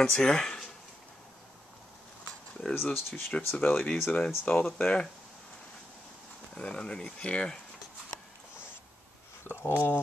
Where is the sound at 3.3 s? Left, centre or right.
Centre.